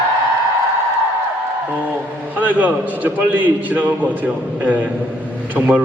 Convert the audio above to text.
한 해가 진짜 빨리 지나간 것 같아요. 예, 정말로.